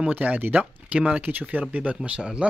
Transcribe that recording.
متعددة كما راكي تشوفي، ربي يبارك ما شاء الله.